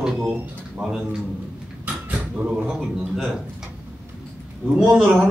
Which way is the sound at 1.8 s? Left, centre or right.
Right.